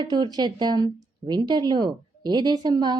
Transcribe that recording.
Tour చేద్దాం? వింటర్లో ఏ దేశం?